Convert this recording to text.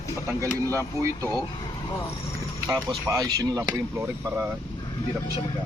Patanggal yun lang po ito. Tapos paayos yun lang po yung flooring para hindi na po siya mag.